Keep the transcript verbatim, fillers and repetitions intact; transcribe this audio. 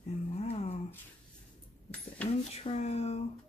And wow, the intro.